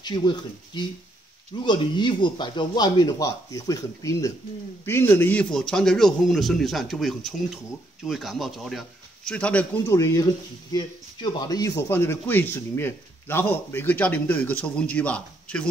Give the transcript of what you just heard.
气温很低。如果你衣服摆在外面的话，也会很冰冷。冰冷的衣服穿在热烘烘的身体上，就会很冲突，就会感冒着凉。所以他的工作人员也很体贴，就把这衣服放在了柜子里面，然后每个家里面都有一个抽风机吧，吹风。